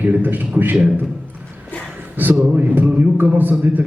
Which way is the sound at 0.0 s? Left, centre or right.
Right.